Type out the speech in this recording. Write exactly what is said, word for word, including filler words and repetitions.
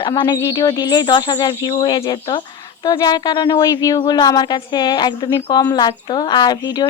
মানে ভিডিও দিলেই দশ হাজার ভিউ হয়ে যেত। তো যার কারণে ওই ভিউগুলো আমার কাছে একদমই কম লাগতো। আর ভিডিও।